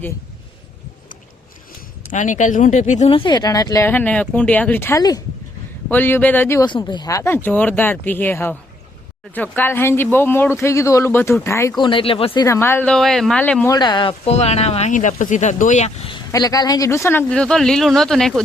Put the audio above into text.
આની કાલ રૂંઢે પીધું નથી અટાણે, એટલે હે ને કુંડી આગળ ઠાલી ઓલિયું બે તો હજી ઓછું ભાઈ. હા, તા જોરદાર પીહે હાવ. જો કાલ હાંજી બહુ મોડું થઈ ગયું હતું, ઓલું બધું ઢાંક્યું ને એટલે પછી સીધા માલ દોવાય માલે મોડા પવાણા વાહિંદા, પછી સીધા દોયા. એટલે કાલ હાંજી ડૂસો નાખી દીધો તો લીલું નહોતું નાખ્યું.